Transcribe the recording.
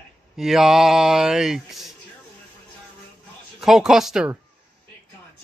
Yikes. Cole Custer.